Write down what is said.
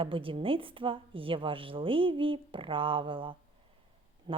Будівництва є важливі правила.